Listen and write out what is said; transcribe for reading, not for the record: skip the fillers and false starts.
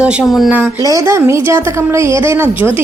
దోషం ఉన్నా లేదా మీ జాతకంలో ఏదైనా జ్యోతిష